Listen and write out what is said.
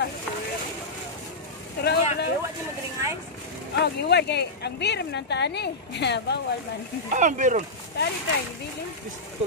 Tara, tara. Iwat mo dring ice. Oh, giwad kay ang beer man taan eh. Bawal man. Ah, ang beron. Tari tayo, gibili.